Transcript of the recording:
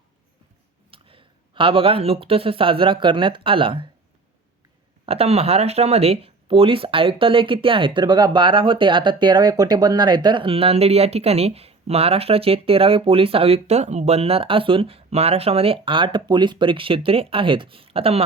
हा बघा नुकतंच साजरा करण्यात आला. आता महाराष्ट्रामध्ये पोलीस आयुक्तालय किती आहे? तर बघा 12 होते, आता 13वे कुठे बनणार आहे? तर नांदेड या ठिकाणी महाराष्ट्राचे 13वे पोलीस आयुक्त बनणार असून महाराष्ट्रामध्ये 8 पोलीस परिक्षेत्रे आहेत. आता.